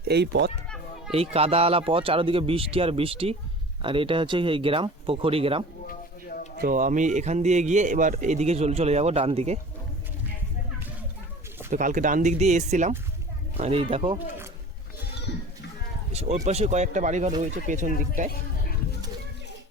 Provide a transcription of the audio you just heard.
এই পথ, এই কাদাওয়ালা পথ, চারিদিকে বৃষ্টি আর বৃষ্টি। আর এটা হচ্ছে এই গ্রাম, পোখরি গ্রাম। তো আমি এখান দিয়ে গিয়ে এবার এদিকে চলে চলে যাবো ডান দিকে। তো কালকে ডান দিক দিয়ে এসেছিলাম। আর এই দেখো ওই পাশে কয়েকটা বাড়িঘর রয়েছে পেছন দিকটায়।